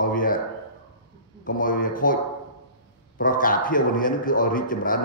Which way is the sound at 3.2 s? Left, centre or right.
Left.